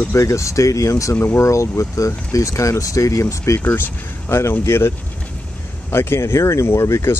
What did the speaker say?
The biggest stadiums in the world with these kind of stadium speakers. I don't get it. I can't hear anymore because